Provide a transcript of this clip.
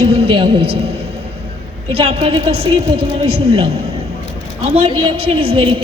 জীবন দেওয়া হয়েছে। এটা আপনাদের কাছ থেকেই প্রথম আমি শুনলাম। আমার reaction is very.